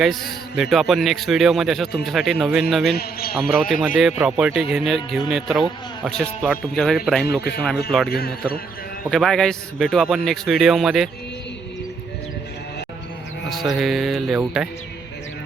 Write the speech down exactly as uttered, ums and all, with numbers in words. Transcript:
गाईस, भेटू आपण नेक्स्ट व्हिडिओमध्ये. असंच तुमच्यासाठी नवीन नवीन अमरावतीमध्ये प्रॉपर्टी घेणे घेऊन येत राहू. असेच प्लॉट तुमच्यासाठी प्राईम लोकेशन आम्ही प्लॉट घेऊन येत राहू. Okay, bye गाईस, भेटू आपण नेक्स्ट व्हिडिओमध्ये. असं हे लेआउट आहे.